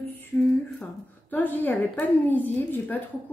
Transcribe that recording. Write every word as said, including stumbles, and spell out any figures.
Dessus. Enfin, pourtant, je dis, il n'y avait pas de nuisibles, j'ai pas trop.